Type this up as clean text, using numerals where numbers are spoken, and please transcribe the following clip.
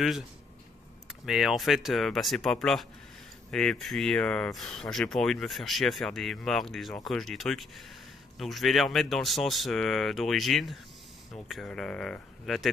Mais en fait, bah, c'est pas plat. Et puis, j'ai pas envie de me faire chier à faire des marques, des encoches, des trucs. Donc je vais les remettre dans le sens d'origine. Donc la tête.